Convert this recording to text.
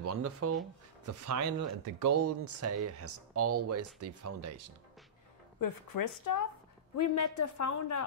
Wonderful? The final and the golden say has always the foundation. With Christoph, we met the founder